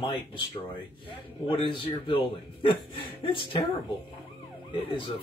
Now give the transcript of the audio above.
Might destroy what is your building. It's terrible. It is a